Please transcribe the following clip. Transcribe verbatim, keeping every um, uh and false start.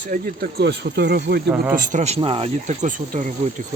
А дід тако сфотографуйте, бо то страшна, а дід тако сфотографуйте.